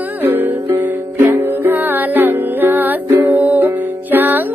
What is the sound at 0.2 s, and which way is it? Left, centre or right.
Music, right.